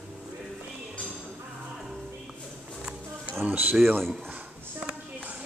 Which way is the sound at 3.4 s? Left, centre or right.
Right.